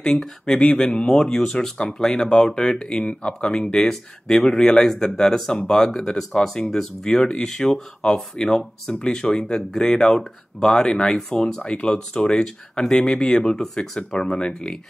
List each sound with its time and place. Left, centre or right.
0.0 s speech: centre
11.6 s speech: left